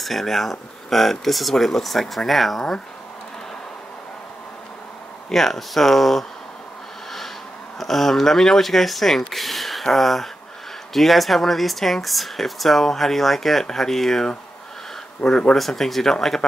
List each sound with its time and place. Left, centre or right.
0.0 s speech: centre
5.3 s speech: centre
7.8 s speech: centre
15.5 s speech: centre